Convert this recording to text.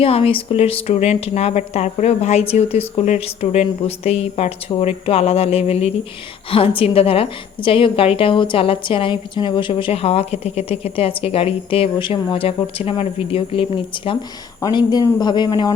আমি স্কুলের স্টুডেন্ট না, বাট তারপরেও ভাই যেহেতু স্কুলের স্টুডেন্ট, বুঝতেই পারছো ওর একটু আলাদা লেভেলেরই চিন্তাধারা। যাই হোক, গাড়িটা ও চালাচ্ছে আর আমি পিছনে বসে বসে হাওয়া খেতে খেতে খেতে আজকে গাড়িতে বসে মজা করছিলাম আর ভিডিও ক্লিপ নিচ্ছিলাম। অনেক দিন ভাবে মানে।